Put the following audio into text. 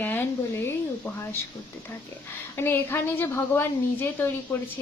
জ্ঞান বলে উপহাস করতে থাকে। মানে এখানে যে ভগবান নিজে তৈরি করেছে।